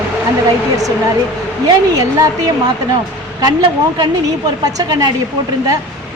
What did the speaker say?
அந்த வைத்தியர் சொன்னார், ஏன் நீ எல்லாத்தையும் மாற்றணும்? கண்ணில் உன் கண்ணு நீ இப்போ ஒரு பச்சை கண்ணாடியை போட்டிருந்த.